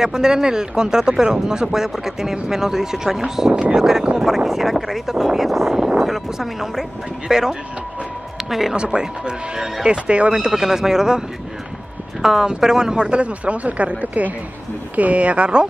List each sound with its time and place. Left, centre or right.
0.0 s speech: centre
4.5 s speech: centre
8.7 s speech: centre
10.3 s speech: centre